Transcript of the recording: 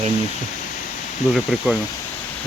Раніше. Дуже прикольно.